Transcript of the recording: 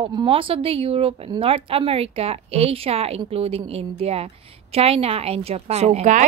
Most of the Europe, North America, Asia, including India, China, and Japan. So guys,